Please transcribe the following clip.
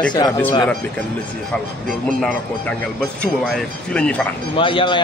Iqra bismi rabbika allazi xalaq. Loolu mën naa la koo jàngal ba suba, waaye fii la ñuy fanaan. Ma yàlla.